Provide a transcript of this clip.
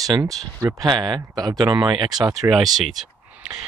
Recent repair that I've done on my XR3i seat.